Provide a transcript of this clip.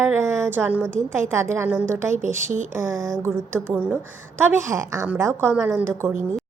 জন্মদিন, তাই তাদের আনন্দটাই বেশি গুরুত্বপূর্ণ। তবে হ্যাঁ, আমরাও কম আনন্দ করিনি।